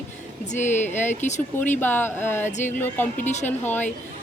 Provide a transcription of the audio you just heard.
যে কিছু করি বা যেগুলো কম্পিটিশন হয়।